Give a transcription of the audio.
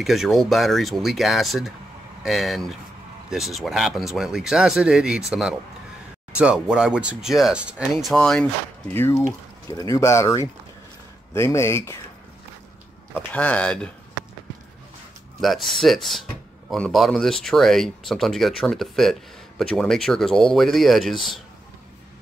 Because your old batteries will leak acid, and this is what happens when it leaks acid, it eats the metal. So what I would suggest, anytime you get a new battery, they make a pad that sits on the bottom of this tray. Sometimes you got to trim it to fit, but you want to make sure it goes all the way to the edges.